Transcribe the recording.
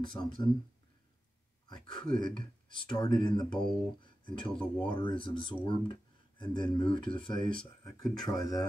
Something. I could start it in the bowl until the water is absorbed and then move to the face. I could try that.